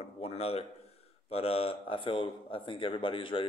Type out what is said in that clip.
one another. But I think everybody is ready.